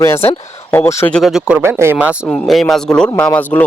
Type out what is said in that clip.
আছেন অবশ্যই যোগাযোগ করবেন। এই মাছগুলোর মাছগুলো।